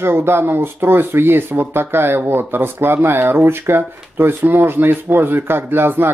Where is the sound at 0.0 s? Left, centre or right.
Right.